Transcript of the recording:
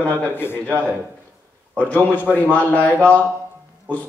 बना करके भेजा है और जो मुझ पर ईमान लाएगा उस।